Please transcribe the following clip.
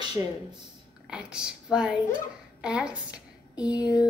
Actions. X, find X, U.